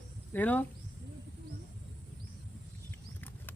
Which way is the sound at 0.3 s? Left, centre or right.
Centre.